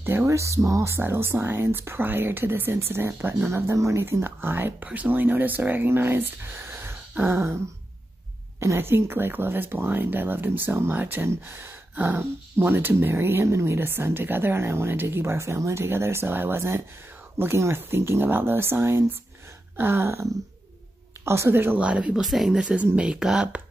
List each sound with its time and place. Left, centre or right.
0.0 s speech: right
0.3 s speech: right
1.0 s speech: right
4.8 s speech: centre
5.1 s speech: right
8.5 s speech: right
11.0 s speech: right
11.2 s a woman's voice: right
21.7 s speech: centre
22.2 s speech: centre